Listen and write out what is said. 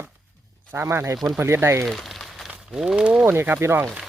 สามารถให้ผลผลิตได้ โอ้นี่ครับพี่น้อง